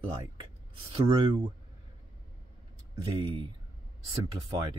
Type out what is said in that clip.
Like, through the simplified